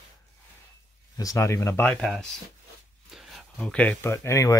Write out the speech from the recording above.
It's not even a bypass. Okay, but anyway.